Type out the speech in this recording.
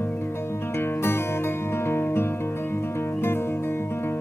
(no speech)